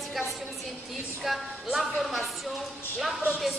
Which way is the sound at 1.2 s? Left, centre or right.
Centre.